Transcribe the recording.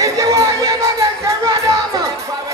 If you want to hear again, say Radam.